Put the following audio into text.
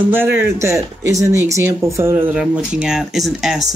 The letter that is in the example photo that I'm looking at is an S.